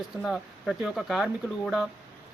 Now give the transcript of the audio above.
చేస్తున్న ప్రతి ఒక్క కార్మికులు కూడా.